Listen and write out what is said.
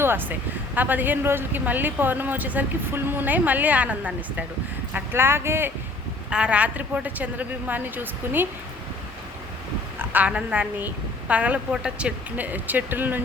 వస్తాయి. ఆ 15 రోజులకి మళ్ళీ పౌర్ణమి వచ్చేసరికి ఫుల్ మూన్ అయ్యి మళ్ళీ ఆనందాన్ని ఇస్తాడు. అట్లాగే ఆ రాత్రిపూట చంద్రబింబాన్ని చూసుకుని ఆనందాన్ని, పగలపూట చెట్ల నుంచి.